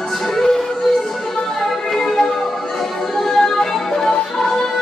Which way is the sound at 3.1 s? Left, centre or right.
Centre.